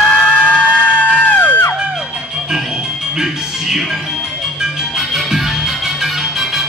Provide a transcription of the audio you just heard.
Mexico.